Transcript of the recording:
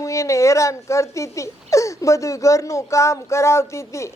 હું એને હેરાન કરતી હતી, બધું ઘરનું કામ કરાવતી હતી.